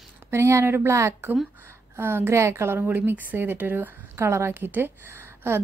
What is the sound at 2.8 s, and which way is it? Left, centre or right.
Speech, right.